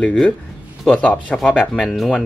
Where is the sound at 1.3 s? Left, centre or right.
Left.